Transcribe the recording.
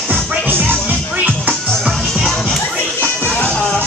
Break it down and breathe. Break it down and breathe.